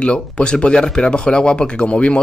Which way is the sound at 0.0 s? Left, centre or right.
Left.